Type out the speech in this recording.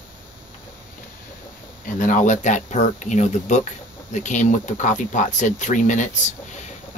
And then I'll let that perk. You know, the book that came with the coffee pot said 3 minutes.